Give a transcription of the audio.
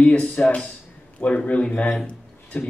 Reassess what it really meant to be.